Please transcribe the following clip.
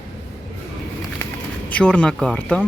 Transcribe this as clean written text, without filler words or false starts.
Чорна карта.